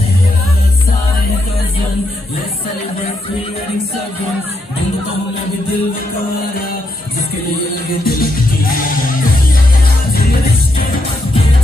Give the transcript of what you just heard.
सारे cousin, let's celebrate pre-wedding seven. ढूंढता हूँ मैं भी दिल बेकरारा, जिसके लिए लगे दिल की लगन।